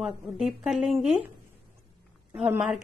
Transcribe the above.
को डिप कर लेंगे और मार्क।